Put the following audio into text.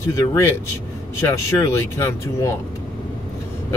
To the rich shall surely come to want.